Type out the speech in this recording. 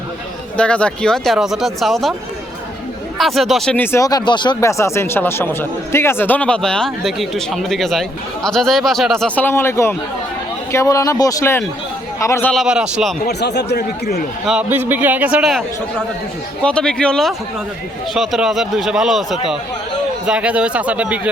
দেখা যাক কি হয়। 13,000 টাকা চাওয়া দাম আছে, 10-এর নিচে হোক আর 10 হোক বেচা আছে ইনশাল্লাহ, সমস্যা। ঠিক আছে, ধন্যবাদ ভাই। হ্যাঁ, দেখি একটু সামনের দিকে যাই। আচ্ছা, যাই পাশে একটা আছে। আসসালামু আলাইকুম। কেবল আনা বসলেন, আবার জ্বালাবার আসলাম। তোমার চাচার জন্য বিক্রি হলো। হ্যাঁ, বিক্রি হয়ে গেছে ওটা? 17,200। কত বিক্রি হলো? 17,200। ভালো হচ্ছে তো। যাকে ওই চাচাটা বিক্রি।